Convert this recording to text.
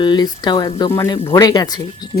লিস্টটাও একদম মানে ভরে গেছে।